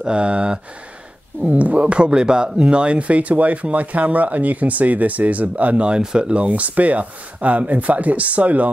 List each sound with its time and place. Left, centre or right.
0.0 s speech: right
1.4 s speech: right
5.9 s speech: right
6.4 s speech: right